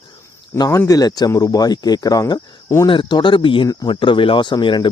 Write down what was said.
4 லட்சம் ரூபாய் கேட்குறாங்க. ஓனர் தொடர்பு எண் மற்றும் விலாசம் இரண்டு.